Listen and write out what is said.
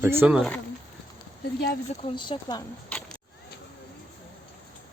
Baksana. Bakalım. Hadi gel, bize konuşacaklar mı?